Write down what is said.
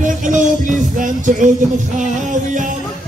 قلوب الإسلام تعود مخاوية.